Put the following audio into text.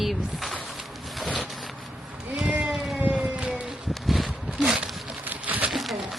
Yay!